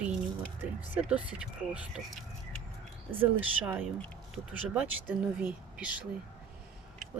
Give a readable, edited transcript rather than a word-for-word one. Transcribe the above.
Все досить просто. Залишаю. Тут вже, бачите, нові пішли.